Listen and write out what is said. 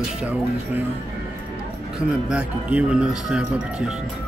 Shower now. Coming back again with another stamp repetition.